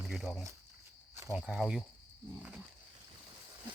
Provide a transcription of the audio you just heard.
อยู่ดอกนะ ของขาวอยู่ แม่นจ้ะ